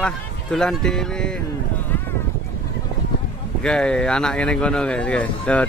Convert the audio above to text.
Lah dolan dhewe. Guys, anak ini kono guys.